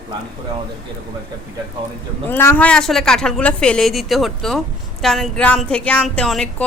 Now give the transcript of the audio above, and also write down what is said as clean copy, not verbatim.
Plan করে আমাদেরকে এরকম একটা পিঠা খাওয়ানোর জন্য। না হয় আসলে কাঁঠালগুলো ফেলেই দিতে হতো, কারণ গ্রাম থেকে আনতে অনেক।